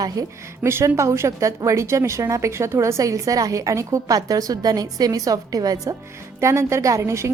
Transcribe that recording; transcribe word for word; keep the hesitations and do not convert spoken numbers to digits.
आहे. मिश्रण पाहू शकतात, वडीच्या मिश्रणापेक्षा थोडं सैलसर आहे आणि खूप पातळसुद्धा नाही, सेमी सॉफ्ट ठेवायचं. त्यानंतर गार्निशिंग.